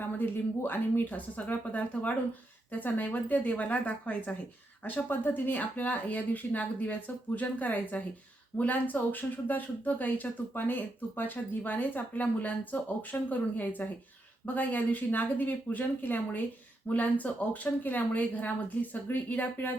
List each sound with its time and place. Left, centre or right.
0.0 s speech: left